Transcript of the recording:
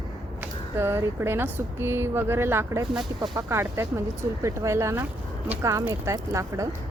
तर इकडे ना सुकी वगैरे लाकडं आहेत ना, ती पप्पा काढतायत, म्हणजे चूल पेटवायला ना मग काम येत आहेत लाकडं.